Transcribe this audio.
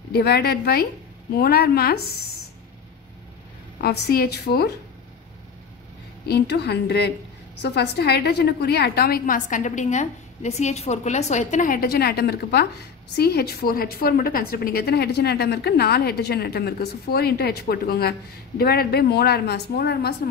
Divided by molar mass of CH4 into 100. So first ஹைட்ரஜனுக்குரிய atomic mass கண்டுபிடிங்க இந்த CH4க்குள்ள. So எத்தனை hydrogen atom இருக்குப்பா? CH4, H4 மட்டும் consider பண்ணிக்க. எத்தனை ஹைட்ரஜன் ஆட்டம் இருக்குது? நாலு ஹைட்ரஜன் ஆட்டம் இருக்குது. So 4 into H போட்டுக்கோங்க, divided by molar mass. Molar mass.